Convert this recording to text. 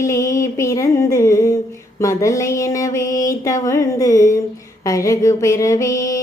பிறந்து மதலையெனவே தவழ்ந்து அழகு பெறவே.